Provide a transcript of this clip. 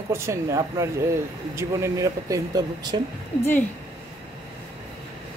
করছেন আপনার জীবনের নিরাপত্তাহীনতা ভুগছেন? জি।